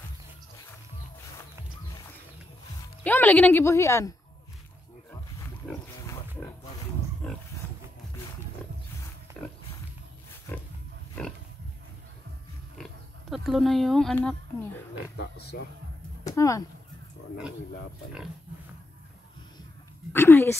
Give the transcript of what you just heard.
Yung malagi ng gibuhian. Tatlo na yung anak niya. Aman. May.